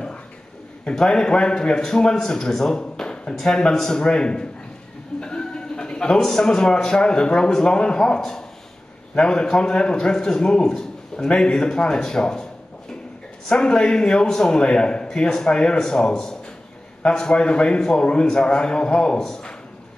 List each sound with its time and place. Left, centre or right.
0.8 s a man's voice: centre
13.5 s a man's voice: centre